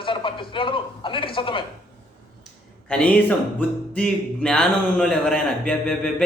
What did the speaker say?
Janasena party శ్రేణులు అన్నిటికీ సిద్ధమే. కనీసం బుద్ధి జ్ఞానం ఉన్న వాళ్ళు ఎవరైనా అబ్బే.